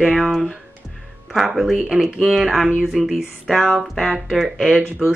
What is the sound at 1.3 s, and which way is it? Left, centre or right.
Speech, centre.